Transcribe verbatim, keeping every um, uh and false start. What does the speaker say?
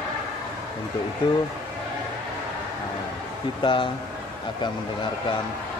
Untuk itu kita akan mendengarkan.